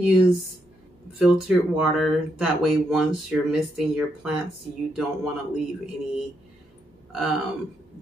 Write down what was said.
Use filtered water. That way, once you're misting your plants, you don't want to leave any